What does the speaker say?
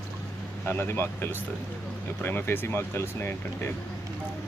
అన్నది మాకు తెలుస్తుంది. ప్రైమా ఫేసి మాకు తెలిసిన ఏంటంటే.